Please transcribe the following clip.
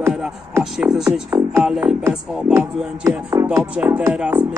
Aż się chce żyć, ale bez obaw będzie dobrze teraz. My.